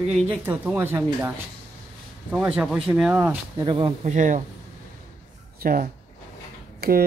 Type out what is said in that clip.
이게 인젝터 동아시아입니다. 동아시아 보시면 여러분 보세요. 자,